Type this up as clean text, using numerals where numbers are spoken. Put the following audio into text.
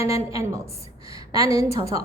and Animals 라는 저서.